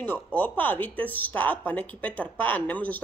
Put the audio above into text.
Opa, vitez šta, pa neki Petar Pan, ne možeš.